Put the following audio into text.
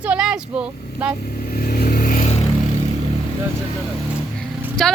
চলে আসবো, বাস। চলো।